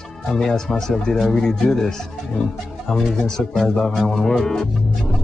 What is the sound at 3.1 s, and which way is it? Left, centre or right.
Speech, centre.